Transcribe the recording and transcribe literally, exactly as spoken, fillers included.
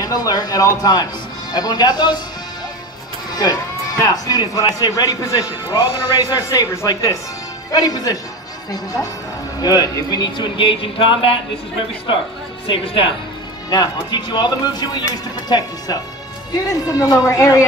And alert at all times. Everyone got those? Good. Now, students, when I say ready position, we're all gonna raise our sabers like this. Ready position. Sabers up. Good. If we need to engage in combat, this is where we start. Sabers down. Now, I'll teach you all the moves you will use to protect yourself. Students in the lower area.